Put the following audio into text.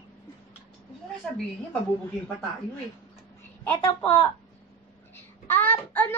Huwag mo na sabihin, mabubuking pa tayo eh. Ito po. Ano.